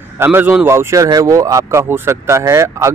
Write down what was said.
Amazon voucher है वो आपका हो सकता है।